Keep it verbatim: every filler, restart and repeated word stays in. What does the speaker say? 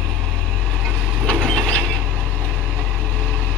(no speech)